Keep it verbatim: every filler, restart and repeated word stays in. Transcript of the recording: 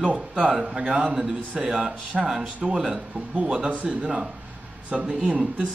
Blottar hagane, det vill säga kärnstålet på båda sidorna. Så att ni inte